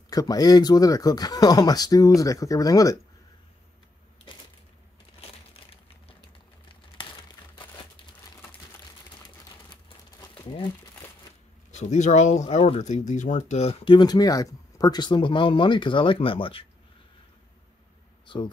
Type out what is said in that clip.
Cook my eggs with it. I cook all my stews, and I cook everything with it. Yeah. So these are all I ordered. These weren't given to me. I purchased them with my own money because I like them that much. So